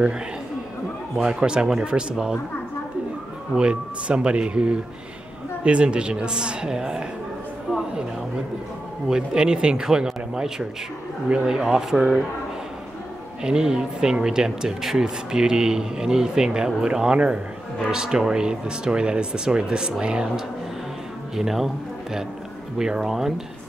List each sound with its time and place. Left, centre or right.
1.1 s speech: centre
3.5 s a woman's voice: right
9.0 s speech: centre
13.4 s speech: centre
21.4 s speech: centre